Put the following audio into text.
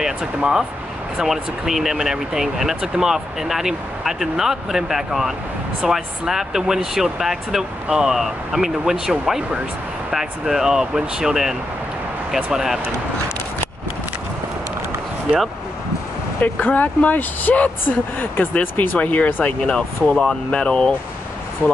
I took them off because I wanted to clean them and everything, and I took them off and I did not put them back on. So I slapped the windshield back to the, I mean the windshield wipers back to the windshield, and guess what happened? Yep. It cracked my shit! Because this piece right here is like, you know, full on metal.